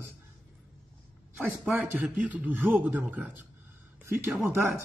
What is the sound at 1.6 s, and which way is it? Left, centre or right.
A man's voice, right.